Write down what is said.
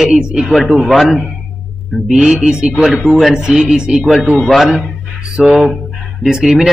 Is equal to 1, b is equal to 2 and c is equal to 1. So discriminant.